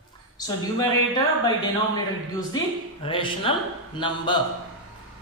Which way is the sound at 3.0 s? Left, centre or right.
Centre.